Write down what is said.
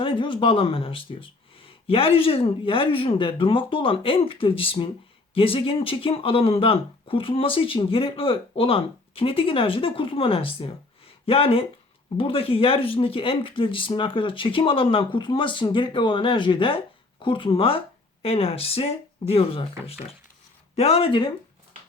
Ne diyoruz? Bağlanma enerjisi diyoruz. Yeryüzünde durmakta olan M kütleli cismin gezegenin çekim alanından kurtulması için gerekli olan kinetik enerji de kurtulma enerjisi diyor. Yani buradaki yeryüzündeki M kütleli cismin arkadaşlar çekim alanından kurtulması için gerekli olan enerjiye de kurtulma enerjisi diyoruz arkadaşlar. Devam edelim.